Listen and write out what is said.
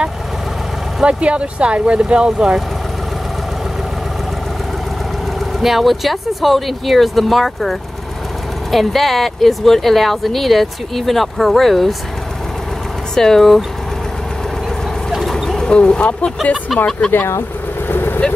Like the other side where the bells are. Now what Jess is holding here is the marker, and that is what allows Anita to even up her rows. So, oh, I'll put this marker down.